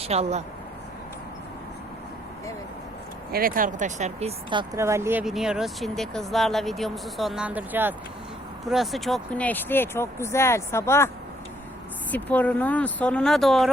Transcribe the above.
İnşallah. Evet. Evet arkadaşlar, biz tahterevalliye biniyoruz. Şimdi kızlarla videomuzu sonlandıracağız. Burası çok güneşli, çok güzel. Sabah sporunun sonuna doğru.